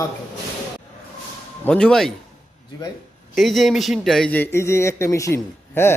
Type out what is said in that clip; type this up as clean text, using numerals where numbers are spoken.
মঞ্জু ভাই, জি ভাই, এই যে এই মেশিনটা, এই যে একটা মেশিন, হ্যাঁ।